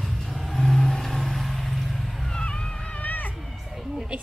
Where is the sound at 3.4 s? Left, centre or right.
Centre.